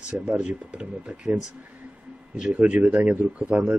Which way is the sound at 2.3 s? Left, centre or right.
Centre.